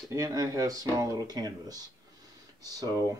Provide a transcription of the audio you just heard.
And I have small little canvas. So.